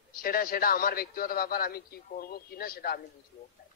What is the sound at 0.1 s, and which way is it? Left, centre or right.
A woman's voice, left.